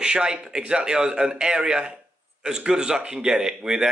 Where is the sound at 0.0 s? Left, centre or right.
Centre.